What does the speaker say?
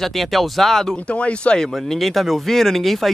Já tem até usado. Então é isso aí, mano. Ninguém tá me ouvindo, ninguém faz